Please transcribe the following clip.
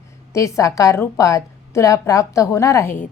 ते साकार रूपात तुला प्राप्त होणार आहेत.